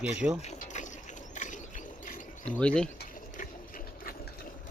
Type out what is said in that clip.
ભેંસો દુવાઈ જઈ.